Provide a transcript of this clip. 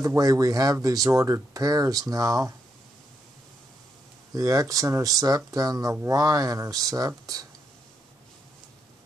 The way we have these ordered pairs now, the x-intercept and the y-intercept.